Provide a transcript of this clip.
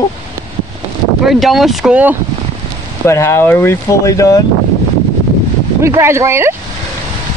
We're done with school. But how are we fully done? We graduated.